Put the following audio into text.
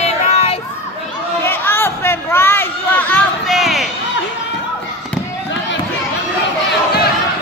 Bryce. Get open, Bryce. You are open.